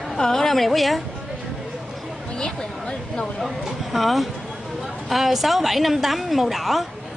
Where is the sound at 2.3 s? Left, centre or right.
Left.